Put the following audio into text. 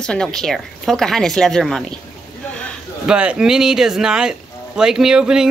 This one don't care. Pocahontas loves her mommy. But Minnie does not like me opening.